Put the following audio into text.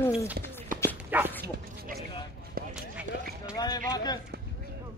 Right, Marcus.